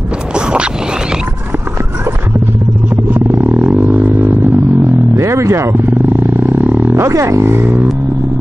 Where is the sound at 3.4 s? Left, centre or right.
Right.